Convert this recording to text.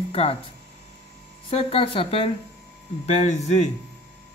Carte. Cette carte s'appelle Belzé.